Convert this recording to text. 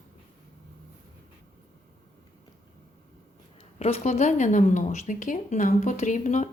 Розкладання на множники нам потрібно.